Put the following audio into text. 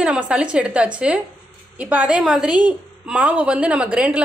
நம்ம சலிச்சு எடுத்தாச்சு. இப்போ அதே மாதிரி மாவு வந்து நம்ம கிரைண்டரில்.